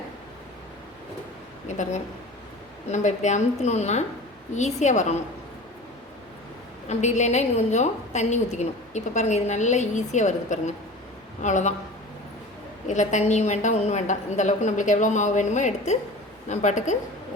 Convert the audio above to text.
இங்கே பாருங்கள், நம்ம இப்படி அமுத்தினோன்னா ஈஸியாக வரணும். அப்படி இல்லைன்னா இன்னும் கொஞ்சம் தண்ணி ஊற்றிக்கணும். இப்போ பாருங்கள், இது நல்லா ஈஸியாக வருது பாருங்கள். அவ்வளோதான். இதில் தண்ணியும் வேண்டாம், ஒன்றும் வேண்டாம். இந்த அளவுக்கு நம்மளுக்கு எவ்வளோ மாவு வேணுமோ எடுத்து நம்ம பாட்டுக்கு.